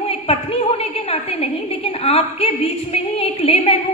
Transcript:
एक पत्नी होने के नाते नहीं, लेकिन आपके बीच में ही एक लेमैन हूँ।